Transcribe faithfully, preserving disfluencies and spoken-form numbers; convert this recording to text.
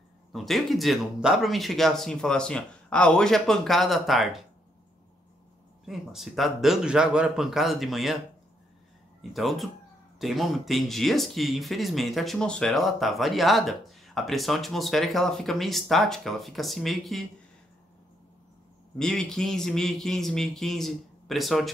Não tem o que dizer, não dá pra mim chegar assim e falar assim, ó, ah, hoje é pancada à tarde. Sim, mas se tá dando já agora pancada de manhã, então tu tem, tem dias que, infelizmente, a atmosfera ela tá variada. A pressão atmosférica ela fica meio estática, ela fica assim meio que mil e quinze, mil e quinze, mil e quinze, pressão